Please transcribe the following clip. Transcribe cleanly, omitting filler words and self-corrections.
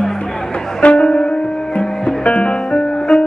(no speech)